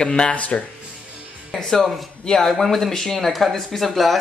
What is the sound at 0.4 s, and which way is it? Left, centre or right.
Speech, left.